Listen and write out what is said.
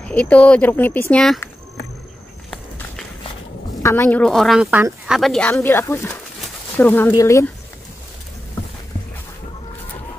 Itu jeruk nipisnya. Ama nyuruh orang diambil, aku suruh ngambilin.